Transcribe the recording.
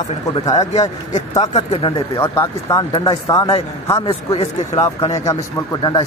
इनको बिठाया गया है एक ताकत के डंडे पे, और पाकिस्तान डंडास्तान है। हम इसको इसके खिलाफ खड़े हैं कि हम इस मुल्क को डंडा।